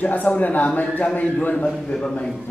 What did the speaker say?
Asaurira naamai kuti amai ndiwo nemapepa epamaini.